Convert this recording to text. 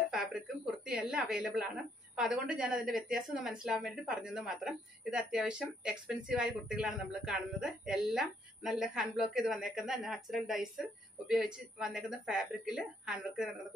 ഫാബ്രിക്കും കുർത്തിയും എല്ലാം അവൈലബിൾ ആണ്. അപ്പോൾ അതുകൊണ്ട് ഞാൻ അതിന്റെ വ്യത്യാസം ഒന്ന് മനസ്സിലാവാൻ വേണ്ടി പറഞ്ഞെന്ന് മാത്രം. ഇത് അത്യാവശ്യം എക്സ്പെൻസീവായ കുർത്തികളാണ് നമ്മൾ കാണുന്നത്. എല്ലാം നല്ല ഹാൻഡ് ബ്ലോക്ക് ചെയ്ത് വന്നേക്കുന്ന നാച്ചുറൽ ഡൈസ് ഉപയോഗിച്ച് വന്നേക്കുന്ന ഫാബ്രിക്കിൽ ഹാൻഡ് വർക്ക് വന്ന.